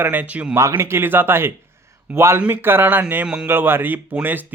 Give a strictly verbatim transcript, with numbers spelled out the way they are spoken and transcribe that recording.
करण्याची मागणी केली जात आहे. वाल्मिक कराडाने मंगळवारी पुणे.